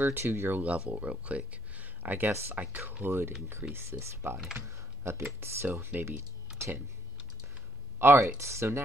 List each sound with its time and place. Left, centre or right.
0.0 s speech: right
0.7 s speech: centre
3.0 s speech: right
8.0 s speech: right